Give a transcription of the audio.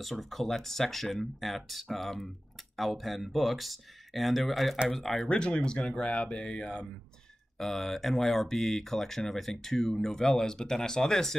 Sort of Colette section at Owlpen Books, and there I originally was going to grab a NYRB collection of I think 2 novellas, but then I saw this.